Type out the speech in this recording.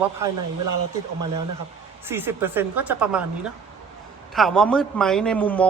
ว่าภายในเวลาเราติดออกมาแล้วนะครับ 40%ก็จะประมาณนี้นะ ถามว่ามืดไหมในมุมมอง